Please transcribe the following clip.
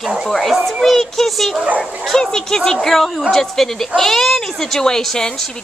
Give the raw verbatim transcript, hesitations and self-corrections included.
Looking for a sweet, kissy, kissy, kissy girl who would just fit into any situation. She'd be